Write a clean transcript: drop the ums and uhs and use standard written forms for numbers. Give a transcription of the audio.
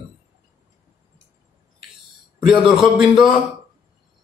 প্ৰিয় দৰ্শকবৃন্দ।